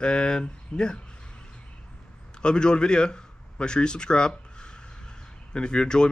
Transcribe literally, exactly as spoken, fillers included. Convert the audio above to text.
And yeah, hope you enjoyed the video. Make sure you subscribe. And if you enjoy